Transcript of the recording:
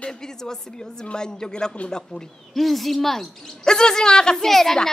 Enviiri zewasibye ozimanyi, njogera kuno nakuli. Nzimanyi. Ezino zinga akasiisira.